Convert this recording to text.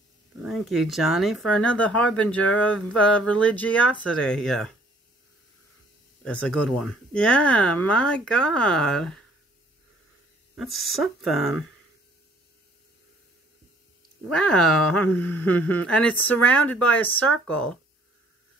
Thank you, Johnny, for another harbinger of religiosity. Yeah. That's a good one. Yeah, my God. That's something. Wow. And it's surrounded by a circle.